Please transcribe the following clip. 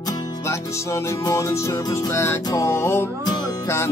Like a Sunday morning service back home. Kind